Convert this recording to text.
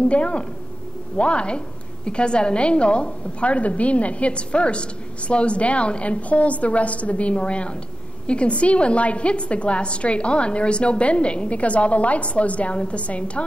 Down. Why? Because at an angle, the part of the beam that hits first slows down and pulls the rest of the beam around. You can see when light hits the glass straight on, there is no bending because all the light slows down at the same time.